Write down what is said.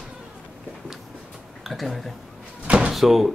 So.